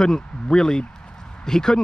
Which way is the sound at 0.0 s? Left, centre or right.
Centre.